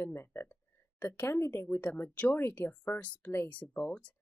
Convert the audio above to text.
Method. The candidate with the majority of first place votes